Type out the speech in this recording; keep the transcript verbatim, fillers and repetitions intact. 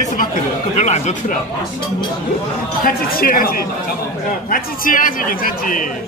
봤거든. 그거 별로 안 좋더라. 같이 취해야지. 어, 같이 취해야지 괜찮지.